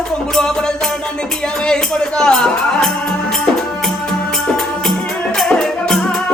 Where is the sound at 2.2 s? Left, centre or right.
Centre.